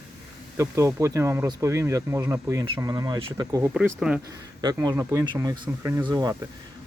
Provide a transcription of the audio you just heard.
Тобто потім вам розповім, як можна по-іншому, не маючи такого пристрою, як можна по-іншому їх синхронізувати.